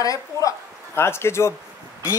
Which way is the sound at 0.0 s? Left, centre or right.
Left.